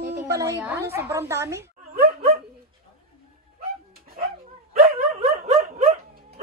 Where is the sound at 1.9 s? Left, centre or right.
Right.